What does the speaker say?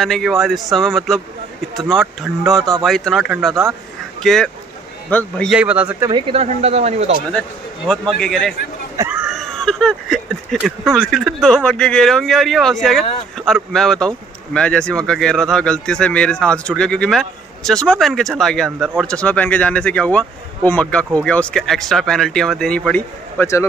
आने के बाद इस समय मतलब इतना ठंडा था भाई, इतना ठंडा था कि बस भैया ही बता सकते हैं भैया कितना ठंडा था पानी बताओ। मतलब बहुत मग्गे गिरे। मुश्किल से 2 मग्गे गिरे होंगे और ये वापसी आ गया। और मैं बताऊँ, मैं जैसी मग्गा गिर रहा था गलती से मेरे हाथ से छूट गया, क्योंकि मैं चश्मा पहन के चला गया अंदर, और चश्मा पहन के जाने से क्या हुआ, वो मग्गा खो गया, उसके एक्स्ट्रा पेनल्टी हमें देनी पड़ी। पर चलो।